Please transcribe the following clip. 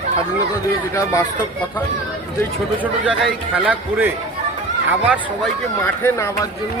স্বাধীনতা দিবস, এটা বাস্তব কথা। যে ছোটো ছোটো জায়গায় খেলা করে আবার সবাইকে মাঠে নামার জন্য।